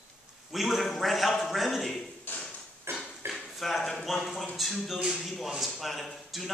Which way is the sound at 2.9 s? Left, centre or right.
Right.